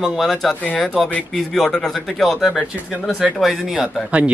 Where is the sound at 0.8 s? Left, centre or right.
Centre.